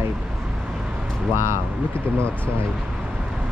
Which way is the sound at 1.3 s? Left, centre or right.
Right.